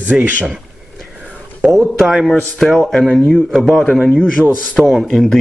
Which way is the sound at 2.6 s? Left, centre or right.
Centre.